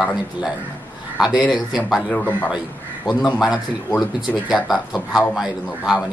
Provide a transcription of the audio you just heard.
പറഞ്ഞിട്ടില്ല എന്ന്. അതേ രഹസ്യം പലരോടും പറയും. ഒന്നും മനസ്സിൽ ഒളിപ്പിച്ചു വെക്കാത്ത സ്വഭാവമായിരുന്നു ഭാവന.